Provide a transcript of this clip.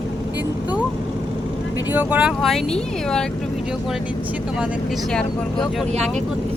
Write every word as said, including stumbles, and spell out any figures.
কিন্তু ভিডিও করা হয়নি। এবার একটু ভিডিও করে নিচ্ছি তোমাদেরকে শেয়ার করবো জন্য। আগে।